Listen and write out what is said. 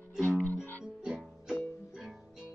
(no speech)